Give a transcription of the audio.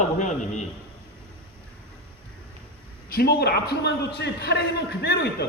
회원님이. 주먹을 앞으로만 줬지 팔의 힘은 그대로 있다고.